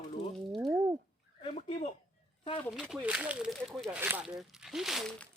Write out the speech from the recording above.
โอ้ เอ้ยเมื่อกี้ผมใช่ผมยังคุยกับเพื่อนอยู่เลยเอ้ยคุยกับไอ้บัตรเลยเฮ้ยทำไม